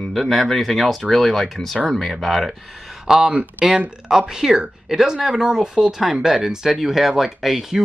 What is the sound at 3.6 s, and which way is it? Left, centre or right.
Speech, right.